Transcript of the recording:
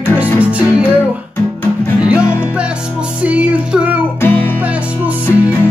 Christmas to you. You're the best, we'll see you through. All the best, we'll see you.